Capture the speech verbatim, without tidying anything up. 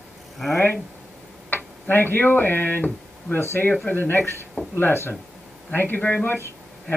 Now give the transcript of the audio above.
All right. Thank you, and we'll see you for the next lesson. Thank you very much.